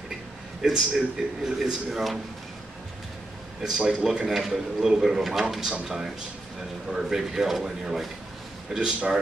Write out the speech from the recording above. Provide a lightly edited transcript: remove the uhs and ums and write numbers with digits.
It's like looking at a little bit of a mountain sometimes, or a big hill, and you're like, I just started.